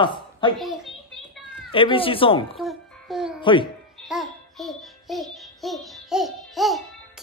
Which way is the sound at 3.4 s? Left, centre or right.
Centre.